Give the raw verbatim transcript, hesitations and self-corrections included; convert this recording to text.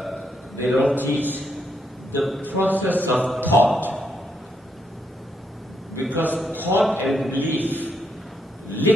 They don't teach the process of thought. Because thought and belief.